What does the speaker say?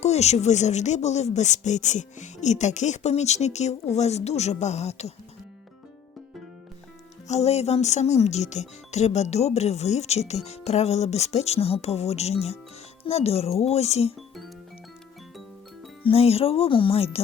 Щоб ви завжди були в безпеці, і таких помічників у вас дуже багато. Але й вам самим, діти, треба добре вивчити правила безпечного поводження на дорозі, на ігровому майданчику.